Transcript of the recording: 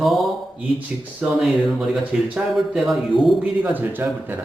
이 직선에 이르는 거리가 제일 짧을 때가 요 길이가 제일 짧을 때라.